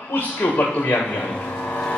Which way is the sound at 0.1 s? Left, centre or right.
Left.